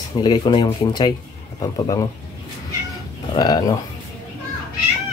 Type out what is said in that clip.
Nilagay ko na yung kinchay, pampabango. Para ano.